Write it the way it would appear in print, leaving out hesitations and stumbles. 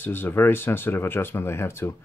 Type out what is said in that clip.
This is a very sensitive adjustment. I have to